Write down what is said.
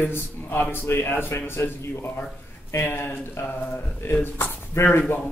Is obviously as famous as you are and is very well